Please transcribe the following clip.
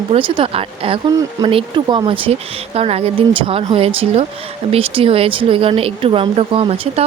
পড়েছে তো, আর এখন মানে একটু কম আছে, কারণ আগের দিন ঝড় হয়েছিল, বৃষ্টি হয়েছিল, ওই কারণে একটু গরমটা কম আছে। তাও।